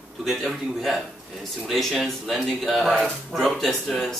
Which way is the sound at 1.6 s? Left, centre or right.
Centre.